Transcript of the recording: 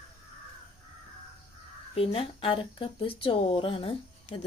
പിന്നെ അരക്കപ്പ് ചോറാണ് ഇത്.